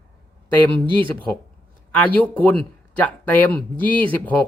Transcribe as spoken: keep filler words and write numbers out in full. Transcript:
เต็ม ยี่สิบหก อายุคุณจะเต็ม ยี่สิบหก